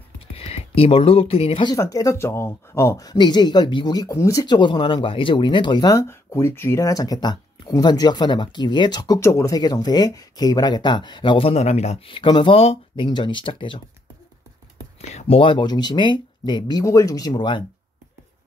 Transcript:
이 먼로 독트린이 사실상 깨졌죠. 근데 이제 이걸 미국이 공식적으로 선언한 거야. 이제 우리는 더 이상 고립주의를 하지 않겠다. 공산주의 확산을 막기 위해 적극적으로 세계 정세에 개입을 하겠다라고 선언을 합니다. 그러면서 냉전이 시작되죠. 뭐와 뭐 중심에? 네, 미국을 중심으로 한.